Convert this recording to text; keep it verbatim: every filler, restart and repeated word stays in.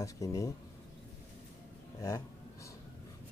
Segini ya.